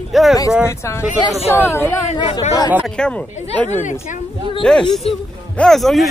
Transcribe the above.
Yes, bro. Yes, sir. My camera. Is that really a camera? You really Yes. YouTuber? Yes, I'm using.